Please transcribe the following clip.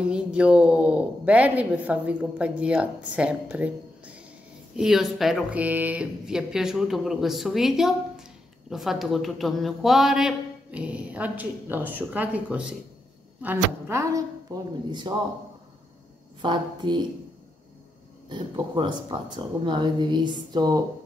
Video belli per farvi compagnia sempre. Io spero che vi è piaciuto pure questo video, l'ho fatto con tutto il mio cuore e oggi l'ho asciugati così al naturale, poi me li so fatti un po' con la spazzola, come avete visto.